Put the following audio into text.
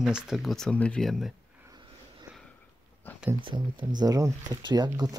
Z tego, co my wiemy. A ten cały tam zarządca, czy jak go tam.